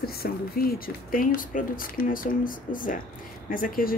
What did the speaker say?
Descrição do vídeo tem os produtos que nós vamos usar, mas aqui a gente